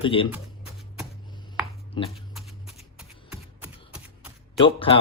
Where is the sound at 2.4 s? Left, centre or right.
Centre.